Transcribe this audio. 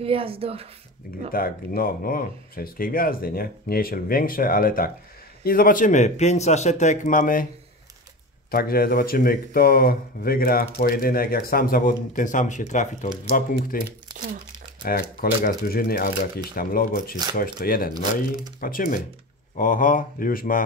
Gwiazdorów. No. Tak, no, wszystkie gwiazdy, nie? Mniejsze lub większe, ale tak. I zobaczymy, 5 saszetek mamy. Także zobaczymy, kto wygra pojedynek. Jak sam zawodnik, ten sam się trafi, to 2 punkty. Tak. A jak kolega z drużyny albo jakieś tam logo czy coś, to 1. No i patrzymy. Oho, już ma.